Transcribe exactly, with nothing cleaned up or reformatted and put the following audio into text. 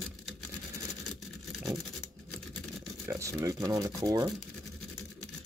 Oh, got some movement on the core.